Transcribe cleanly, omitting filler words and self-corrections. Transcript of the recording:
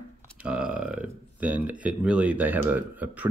Then it really, they have a pretty